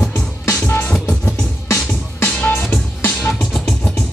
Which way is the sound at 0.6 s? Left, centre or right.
Left.